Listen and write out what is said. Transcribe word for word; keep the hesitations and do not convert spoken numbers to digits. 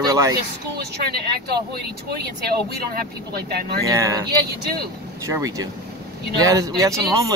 The, Were like, the school was trying to act all hoity-toity and say, "Oh, we don't have people like that in our Yeah. neighborhood." Yeah, you do. Sure we do. You know, We had, we had some homeless.